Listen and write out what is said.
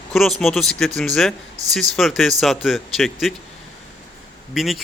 Cross motosikletimize sis farı tesisatı çektik. 1200.